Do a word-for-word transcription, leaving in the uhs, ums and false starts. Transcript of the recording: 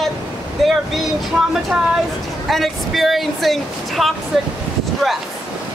They are being traumatized and experiencing toxic stress.